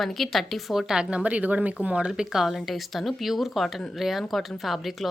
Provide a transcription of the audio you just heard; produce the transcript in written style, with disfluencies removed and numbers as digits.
మనకి 34 tag number. ఇది కూడా మీకు మోడల్ పిక్ కావాలంటే ఇస్తాను. Pure cotton, rayon cotton ఫ్యాబ్రిక్లో.